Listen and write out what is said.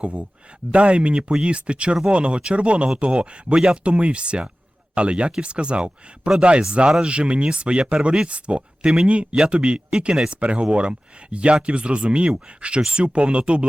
Дай мені поїсти червоного, червоного того, бо я втомився. Але Яків сказав: "Продай зараз же мені своє перворідство, ти мені, я тобі, і кінець переговорам". Яків зрозумів, що всю повноту